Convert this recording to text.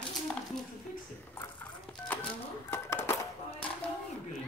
I don't have the tools to fix it. Huh? I don't know what I'm gonna